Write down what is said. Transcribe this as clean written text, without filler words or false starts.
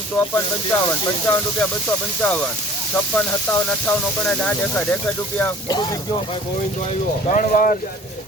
54, 55, 55 રૂપિયા, 255, 56, 57, 58, 59, 60, 61, 61 રૂપિયા. પૂરું થઈ ગયું. ત્રણ વાર.